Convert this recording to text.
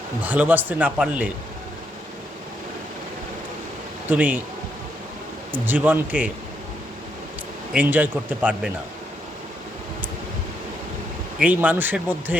ভালোবাসতে না পারলে তুমি জীবনকে এনজয় করতে পারবে না। এই মানুষের মধ্যে।